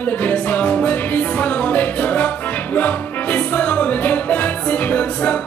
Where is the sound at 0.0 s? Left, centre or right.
Left.